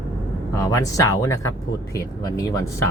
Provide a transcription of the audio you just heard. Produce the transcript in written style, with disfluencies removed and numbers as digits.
วันเสาร์นะครับพูดผิดวันนี้วันเสาร์